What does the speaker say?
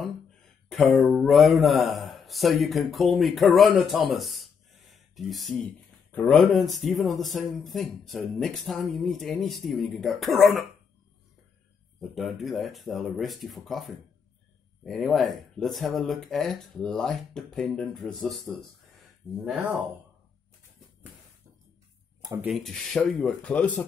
Corona. So you can call me Corona Thomas. Do you see? Corona and Stephen are the same thing. So next time you meet any Stephen, you can go, Corona! But don't do that. They'll arrest you for coughing. Anyway, let's have a look at light-dependent resistors. Now, I'm going to show you a close-up.